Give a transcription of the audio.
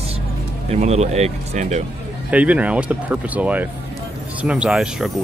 And one little egg, sando. Hey, you've been around. What's the purpose of life? Sometimes I struggle.